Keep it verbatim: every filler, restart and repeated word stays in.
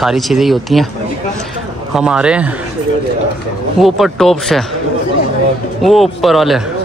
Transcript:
सारी चीज़ें ही होती हैं। हमारे वो ऊपर टॉप्स है, वो ऊपर वाले।